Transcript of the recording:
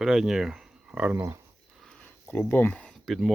Передньою гарно клубом.